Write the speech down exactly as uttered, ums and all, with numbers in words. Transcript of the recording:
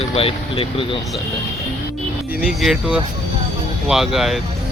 बाई लेकरू घेऊन जात आहे. तिन्ही गेटवर वाघ आहेत.